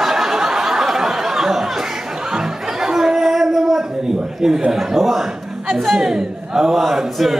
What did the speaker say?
No. I am the one. Anyway, here we go. A one, a two, a one, two.